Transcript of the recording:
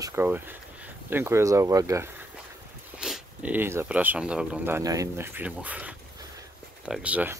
Szkoły. Dziękuję za uwagę i zapraszam do oglądania innych filmów. Także.